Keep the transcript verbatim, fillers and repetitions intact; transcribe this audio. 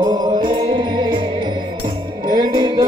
રે. વેડી.